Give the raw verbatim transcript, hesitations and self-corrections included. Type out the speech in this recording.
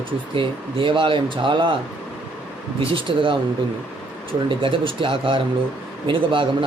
చూస్తే దేవాలయం చాలా విశిష్టతగా ఉంటుంది. చూడండి, గజపుష్టి ఆకారంలో వెనుక భాగమున.